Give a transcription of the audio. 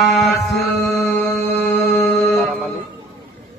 Karam Ali.